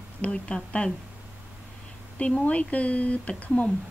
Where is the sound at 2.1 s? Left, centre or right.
Left.